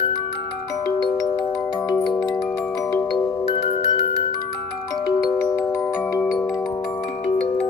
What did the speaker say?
(no speech)